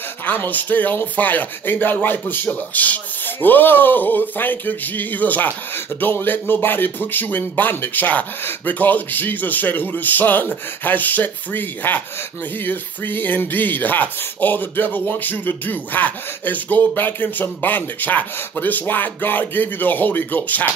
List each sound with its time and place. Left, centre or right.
0.3 s speech: left